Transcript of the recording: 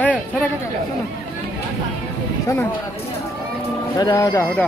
Ayo, sana kakak, sana. Sana. Udah.